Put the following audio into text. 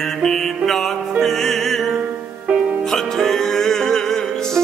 You need not fear a